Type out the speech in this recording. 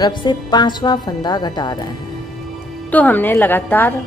तरफ से पांचवा फंदा घटा रहे हैं। तो हमने लगातार